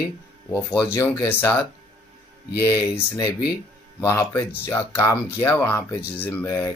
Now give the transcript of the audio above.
वो फौजियों के साथ ये इसने भी वहाँ पे काम किया, वहाँ पे।